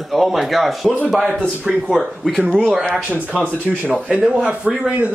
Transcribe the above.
Oh my gosh. Once we buy up the Supreme Court, we can rule our actions constitutional, and then we'll have free reign of the